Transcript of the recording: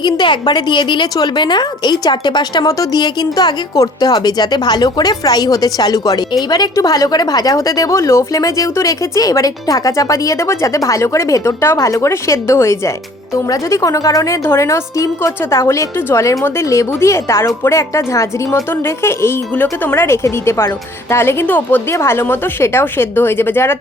কিন্তু একবারে দিয়ে দিলে চলবে না, এই 4টে 5টা মতো দিয়ে কিন্তু আগে করতে হবে, যাতে ভালো করে ফ্রাই হতে চালু করে। এইবার একটু ভালো করে ভাজা হতে দেবো। লো ফ্লেমে যেহেতু রেখেছি, এবার একটু ঢাকা চাপা দিয়ে দেবো, যাতে ভালো করে ভেতরটাও ভালো করে সেদ্ধ হয়ে যায়। তোমরা যদি কোনো কারণে ধরে নাও স্টিম করছো, তাহলে একটু জলের মধ্যে লেবু দিয়ে তার উপরে একটা ঝাঁঝরি মতন রেখে এইগুলোকে তোমরা রেখে দিতে পারো, তাহলে কিন্তু ওপর দিয়ে ভালো মতো সেটাও সেদ্ধ হয়ে যাবে। যারা